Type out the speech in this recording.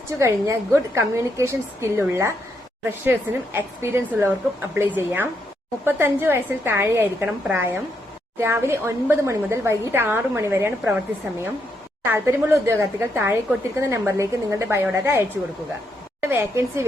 കഴിഞ്ഞ good communication സ്കില്ലുള്ള ഫ്രഷേഴ്സിനും experience ഉള്ളവർക്കും apply ചെയ്യാം. 35 വയസ്സിൽ താഴെയായിരിക്കണം പ്രായം. രാവിലെ 9 മണി മുതൽ വൈകിട്ട് 6 മണി വരെയാണ് പ്രവൃത്തി സമയം. താല്പര്യമുള്ള ഉദ്യോഗാർത്ഥികൾ താഴെ കൊടുത്തിരിക്കുന്ന നമ്പറിലേക്ക് നിങ്ങളുടെ ബയോഡാറ്റ അയച്ചു കൊടുക്കുക. വേക്കൻസി.